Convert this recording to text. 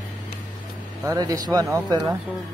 Para this one offer, ha?